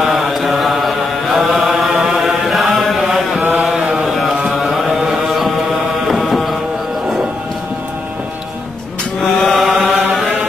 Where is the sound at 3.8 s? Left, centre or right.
Centre.